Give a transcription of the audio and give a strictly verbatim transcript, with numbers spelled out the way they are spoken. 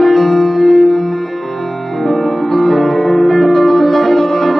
(no speech)